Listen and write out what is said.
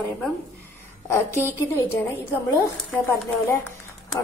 പറയുമ്പം കേക്കിന്റെ വെയിറ്റാണ്. ഇത് നമ്മൾ ഞാൻ പറഞ്ഞ പോലെ.